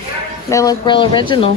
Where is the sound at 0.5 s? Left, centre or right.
Centre.